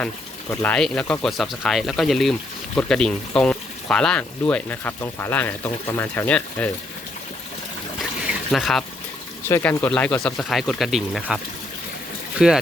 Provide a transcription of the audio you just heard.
กดไลค์แล้วก็กด Subscribe แล้วก็อย่าลืมกดกระดิ่งตรงขวาล่างด้วยนะครับ ตรงขวาล่างอ่ะตรงประมาณแถวเนี้ยเออ นะครับ ช่วยกันกดไลค์กด Subscribe กดกระดิ่งนะครับ เพื่อ